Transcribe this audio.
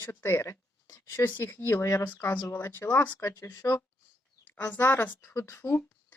Чотири. Щось їх їло, я розказувала, чи ласка, чи що. А зараз тфу-тфу.